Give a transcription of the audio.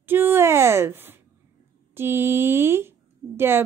12. T.